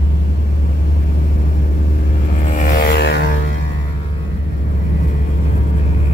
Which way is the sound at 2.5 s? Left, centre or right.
Left.